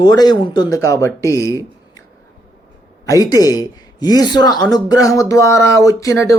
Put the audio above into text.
తోడై ఉంటుంది కాబట్టి, అయితే ఈశ్వర అనుగ్రహం ద్వారా వచ్చినటువంటి.